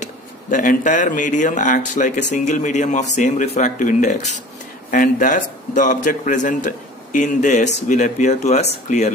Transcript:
The entire medium acts like a single medium of same refractive index, and thus the object present in this will appear to us clearly.